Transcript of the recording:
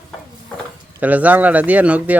তাহলে জানলাটা দিয়ে নখ দিয়ে।